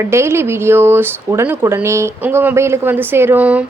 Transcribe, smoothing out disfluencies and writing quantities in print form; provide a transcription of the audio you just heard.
Daily videos உடனுக்குடனே உங்கள் மொபைலுக்கு வந்து சேரும்.